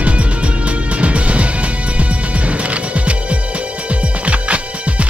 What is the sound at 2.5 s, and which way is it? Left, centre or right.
Music, right.